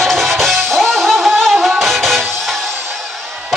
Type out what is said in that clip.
हो।